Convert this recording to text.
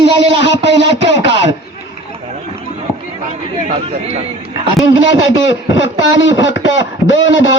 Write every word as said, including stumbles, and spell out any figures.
झालेला हा पहिला चौकार. जिंकण्यासाठी फक्त आणि फक्त दोन धावा.